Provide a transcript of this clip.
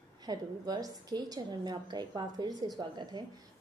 Hello viewers, के channel में आपका एक बार फिर से स्वागत है।